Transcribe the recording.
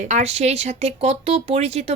আর সেই সাথে কত পরিচিত।